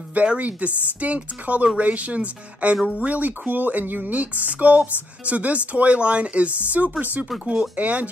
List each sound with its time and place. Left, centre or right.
0.1 s speech: right